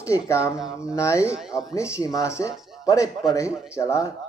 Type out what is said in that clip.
कामनाएं अपनी सीमा से परे परे ही चला।